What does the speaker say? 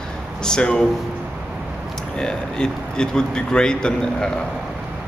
So it would be great and.